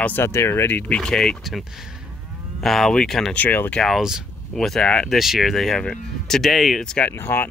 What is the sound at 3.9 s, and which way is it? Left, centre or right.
Speech, centre.